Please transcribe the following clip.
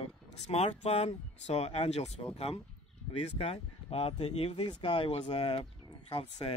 smart one, so angels will come, this guy. But if this guy was a, how to say,